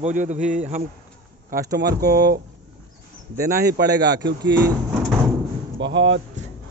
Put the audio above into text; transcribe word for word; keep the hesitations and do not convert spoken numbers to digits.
बावजूद भी हम कस्टमर को देना ही पड़ेगा, क्योंकि बहुत।